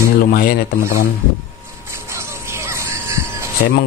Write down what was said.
Ini lumayan ya teman-teman. Saya emang